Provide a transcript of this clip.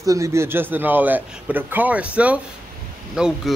Still need to be adjusted and all that. But the car itself, no good.